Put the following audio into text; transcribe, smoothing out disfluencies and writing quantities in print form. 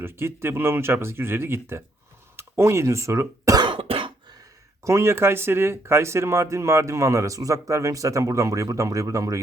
Gitti. Bundan bunu çarparsa 207 gitti. 17. soru. Konya Kayseri, Kayseri Mardin, Mardin Van arası. Uzaklar vermiş zaten buradan buraya, buradan buraya, buradan buraya.